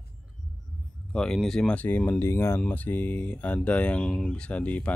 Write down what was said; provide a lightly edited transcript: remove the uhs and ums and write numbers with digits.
Kalau ini sih masih mendingan, masih ada yang bisa dipanen.